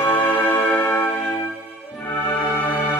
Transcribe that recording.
(no speech)